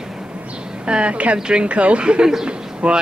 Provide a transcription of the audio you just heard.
Kev Drinkle. Why?